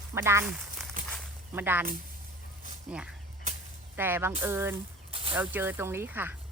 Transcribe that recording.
มาดัน มาดัน เนี่ย แต่บังเอิญเราเจอตรงนี้ค่ะ